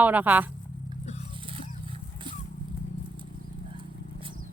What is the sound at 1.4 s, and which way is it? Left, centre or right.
Vehicle, right.